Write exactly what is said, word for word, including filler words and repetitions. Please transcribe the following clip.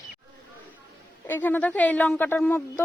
এখানে দেখো এই লঙ্কাটার মধ্যে।